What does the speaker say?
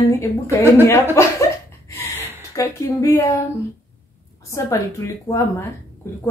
Hebu kaeni hapa. Tukakimbia. Sasa pale tulikwama kulikuwa.